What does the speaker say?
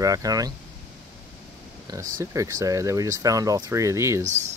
Rockhounding. I was super excited that we just found all three of these.